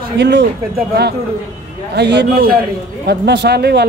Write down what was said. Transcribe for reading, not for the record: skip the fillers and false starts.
వీళ్ళు పెద్ద భక్తుడు. వీళ్ళు పద్మశాలి. వాళ్ళ.